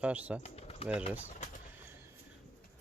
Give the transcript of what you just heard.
Çıkarsa veririz.